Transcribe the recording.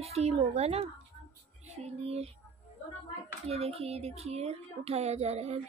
Steam होगा ना, इसीलिए। ये देखिए, ये देखिए, उठाया जा रहा है।